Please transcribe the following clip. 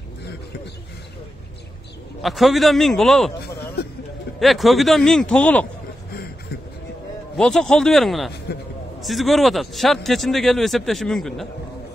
А көгүдөн 1000 болобу? Көгүдөн 1000 тоголок. Болсо колду бериң мына. Сизди көрүп атат. Шарт кечинде келип эсептеши мүмкүн да.